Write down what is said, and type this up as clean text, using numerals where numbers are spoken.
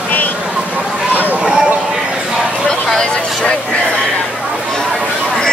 Look, Carly, there's short on the ground.